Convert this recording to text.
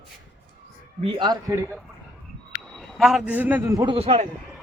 BR Khedekar. Maharaj दिसत नाही, तुम्ही फोटो कसं काढायचं?